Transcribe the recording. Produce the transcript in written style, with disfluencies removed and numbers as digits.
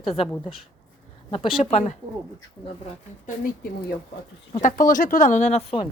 Ти забудеш. Напиши Тут пам'ять. Коробочку набрати. Та не йтиму я в хату. Ну так положи туди, ну не на сонце.